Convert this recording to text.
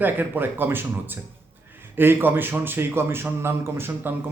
একের পর এক কমিশন হচ্ছে, এই কমিশন, সেই কমিশন, নান কমিশন, টান।